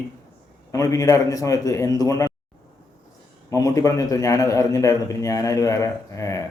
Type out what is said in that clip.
നമ്മൾ പിന്നീട് അറിഞ്ഞ സമയത്ത് എന്തുകൊണ്ടാണ് മമ്മൂട്ടി പറഞ്ഞു ഞാൻ അറിഞ്ഞിട്ടുണ്ടായിരുന്നു, പിന്നെ ഞാനതിൽ വേറെ.